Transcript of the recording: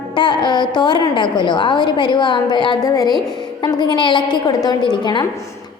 തോരനുണ്ടാക്കുമല്ലോ, ആ ഒരു പരുവമാകുമ്പോൾ അതുവരെ നമുക്കിങ്ങനെ ഇളക്കി കൊടുത്തോണ്ടിരിക്കണം.